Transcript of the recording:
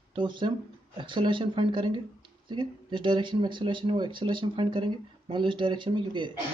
तो उससे हम एक्सेलरेशन फाइंड करेंगे, ठीक है। जिस डायरेक्शन में एक्सेलरेशन है वो एक्सेलरेशन फाइंड करेंगे। मान लो इस डायरेक्शन में, क्योंकि।